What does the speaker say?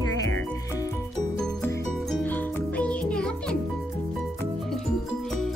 Your hair. Are you napping?